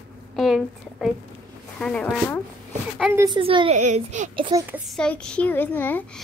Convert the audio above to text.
And I turn it around. And this is what it is. It's like so cute, isn't it?